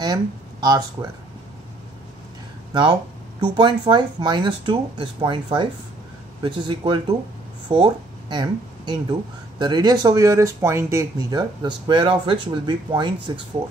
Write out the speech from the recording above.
M r square. Now 2.5 minus 2 is 0.5, which is equal to 4m into the radius over here is 0.8 meter, the square of which will be 0.64.